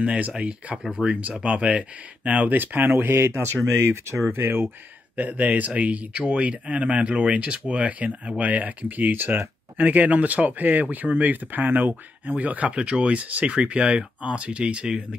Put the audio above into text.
There's a couple of rooms above it. Now this panel here does remove to reveal that there's a droid and a Mandalorian just working away at a computer. And again on the top here we can remove the panel and we've got a couple of droids, C-3PO, R2-D2 and the